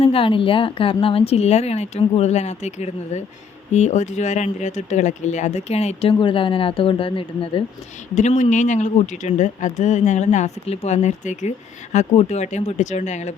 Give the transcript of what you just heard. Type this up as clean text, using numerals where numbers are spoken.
കാണില്ല, കാരണം അവൻ ചില്ലറയാണ് ഏറ്റവും കൂടുതൽ അതിനകത്തേക്ക് ഇടുന്നത്. ഈ 1 രൂപ 2 രൂപ തൊട്ടുകളൊക്കെ ഇല്ലേ, അതൊക്കെയാണ് ഏറ്റവും കൂടുതൽ അവൻ അതിനകത്ത് കൊണ്ടുവന്ന് ഇടുന്നത്. ഇതിനു മുന്നേ ഞങ്ങൾ കൂട്ടിയിട്ടുണ്ട്. അത് ഞങ്ങൾ നാസിക്കിൽ പോകാൻ നേരത്തേക്ക് ആ കൂട്ടുപാട്ടയും പൊട്ടിച്ചുകൊണ്ട് ഞങ്ങൾ.